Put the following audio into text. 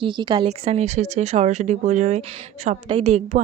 কী কী collection এসেছে সরস্বতী পুজোয় সবটাই দেখবো।